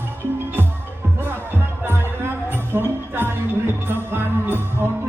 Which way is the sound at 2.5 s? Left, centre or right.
Right.